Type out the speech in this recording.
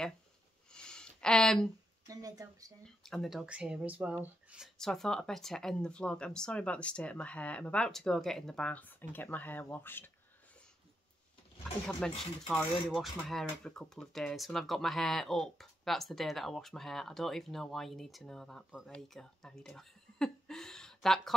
And the dog's here. And the dog's here as well. So I thought I'd better end the vlog. I'm sorry about the state of my hair. I'm about to go get in the bath and get my hair washed. I think I've mentioned before, I only wash my hair every couple of days. When I've got my hair up, that's the day that I wash my hair. I don't even know why you need to know that, but there you go. Now you do. That.